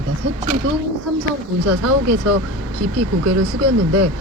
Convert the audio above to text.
서초동 삼성 본사 사옥에서 깊이 고개를 숙였는데.